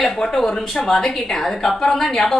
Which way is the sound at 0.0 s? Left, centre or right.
Centre.